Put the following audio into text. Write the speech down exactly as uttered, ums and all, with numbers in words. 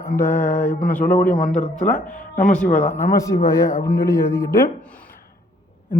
அந்த இப்போ நான் சொல்லக்கூடிய மந்திரத்தில் நம சிவா தான், நம சிவாய அப்படின்னு சொல்லி எழுதிக்கிட்டு.